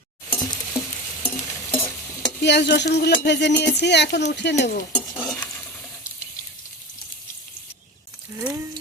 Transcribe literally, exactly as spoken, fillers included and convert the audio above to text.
পেঁয়াজ রসুনগুলো ভেজে নিয়েছি, এখন উঠিয়ে নেব।